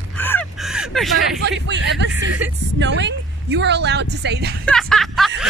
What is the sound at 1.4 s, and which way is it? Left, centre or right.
Speech, right.